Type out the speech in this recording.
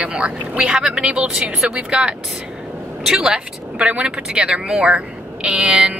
More. We haven't been able to, so we've got two left, but I want to put together more, and